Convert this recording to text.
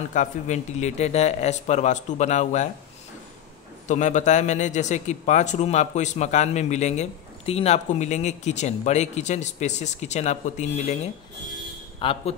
काफ़ी वेंटिलेटेड है, as per vastu बना हुआ है। तो मैं बताया मैंने जैसे कि 5 रूम आपको इस मकान में मिलेंगे, 3 आपको मिलेंगे किचन, बड़े kitchen, spacious kitchen आपको 3 मिलेंगे। आपको।